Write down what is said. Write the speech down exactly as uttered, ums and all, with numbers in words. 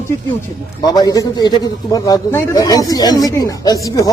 উচিত কি উচিত না? বাবা, এটা কিন্তু এটা কিন্তু তোমার রাজনৈতিক না, এটা তো কোনো official meeting না। এনসিপি।